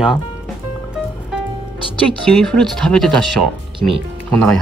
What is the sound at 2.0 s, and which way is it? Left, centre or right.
Speech, centre.